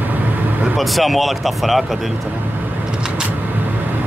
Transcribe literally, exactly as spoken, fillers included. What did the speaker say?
Ele pode ser a mola que tá fraca dele também.